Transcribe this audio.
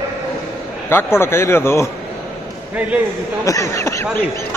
ಕಾಕ್ಕೊಡೋ ಕೈಲಿರೋದು. ಸಾರಿ.